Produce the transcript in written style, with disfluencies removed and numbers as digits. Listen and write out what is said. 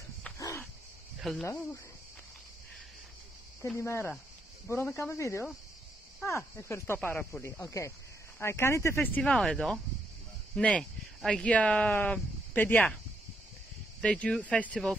Hello. Καλημέρα. Μπορώ να κάνω βίντεο; Α, ευχαριστώ πάρα πολύ. Okay. Κάνετε φεστιβάλ εδώ; Ναι. Για παιδιά. They do festival.